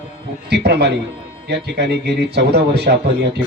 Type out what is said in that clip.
उक्तीप्रमाणे या ठिकाणी गेली 14 वर्ष आपण या ठिकाणी.